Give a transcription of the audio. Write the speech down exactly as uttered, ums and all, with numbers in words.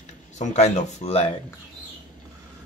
Some kind of lag.